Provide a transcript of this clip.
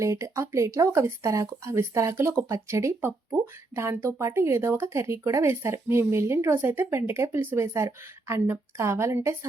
Plate. ఆ ప్లేట్లో ఒక విస్తరాకు. ఆ విస్తరాకులో ఒక పచ్చడి, పప్పు, దాంతో పాటు ఏదో ఒక కర్రీ కూడా వేశారు. మేము వెళ్ళిన రోజైతే బెండకాయ పులుసు వేశారు. అన్నం కావాలంటే.